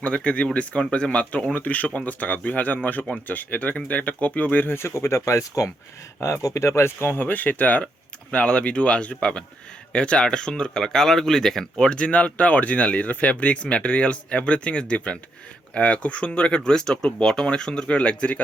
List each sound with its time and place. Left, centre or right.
0.0 s speech: centre